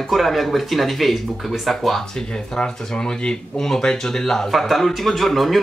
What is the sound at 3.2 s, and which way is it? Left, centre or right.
Speech, left.